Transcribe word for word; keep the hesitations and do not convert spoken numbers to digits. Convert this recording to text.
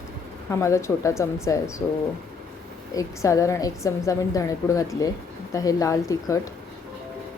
हा माझा छोटा चमचा आहे, सो एक साधारण एक चमचा मी धणेपूड घातले. आता हे लाल तिखट.